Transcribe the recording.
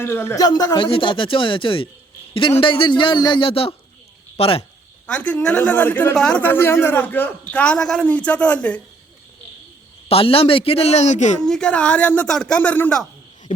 ഇജ്ജ് എന്താ കണ്ടത്? തച്ച മതി, തച്ച മതി. ഇതുണ്ട, ഇതില്ല, ഇല്ല, ഇല്ലാത്ത പറ. അനക്ക് ഇങ്ങനല്ലേ തല്ലിട്ട് വേറെ തല്ല് ഞാൻ തരാം. കാലാകാലം നീച്ചാത്തതല്ലേ? തല്ലാൻ വെക്കിട്ടല്ലേ നിങ്ങൾക്ക്. അങ്ങിക്കാർ ആരെ അന്ന് തടുക്കാൻ വരുന്നുണ്ടാ?